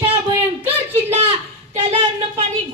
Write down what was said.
भयंकर चिडला. त्याला अन्न पाणी.